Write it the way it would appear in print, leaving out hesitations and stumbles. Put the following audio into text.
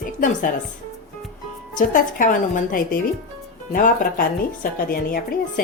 એકદમ સરસ, જોતાં જ ખાવાનું મન થાય તેવી નવા પ્રકારની સકરિયાની આપણે.